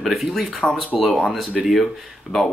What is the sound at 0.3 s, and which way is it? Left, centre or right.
Speech, centre.